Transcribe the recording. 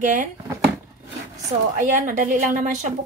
Again. So, ayan, madali lang naman siya.